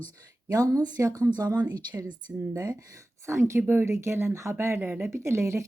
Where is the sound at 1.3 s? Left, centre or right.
Right.